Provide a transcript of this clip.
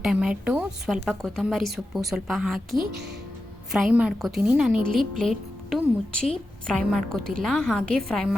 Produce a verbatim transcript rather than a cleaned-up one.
Tomato, ಸ್ವಲ್ಪ ಕೊತ್ತಂಬರಿ ಸೊಪ್ಪು ಸ್ವಲ್ಪ ಹಾಕಿ ಫ್ರೈ ಮಾಡ್ಕೋತೀನಿ. ನಾನಿಲ್ಲಿ ಪ್ಲೇಟು ಮುಚ್ಚಿ ಫ್ರೈ ಮಾಡ್ಕೋತಿಲ್ಲ, ಹಾಗೆ ಫ್ರೈ.